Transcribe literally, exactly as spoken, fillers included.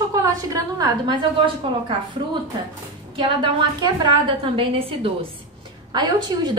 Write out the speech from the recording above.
Chocolate granulado, mas eu gosto de colocar fruta, que ela dá uma quebrada também nesse doce. Aí eu tinha os